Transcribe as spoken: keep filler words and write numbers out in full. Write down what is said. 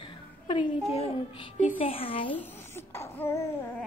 What are you doing? You say hi.